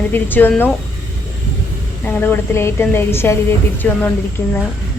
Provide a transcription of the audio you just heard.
തിരിച്ചു വന്നു. ഞങ്ങളുടെ കൂട്ടത്തിലെ ഏറ്റവും ധൈര്യശാലിയിലെ തിരിച്ചു വന്നുകൊണ്ടിരിക്കുന്നത്.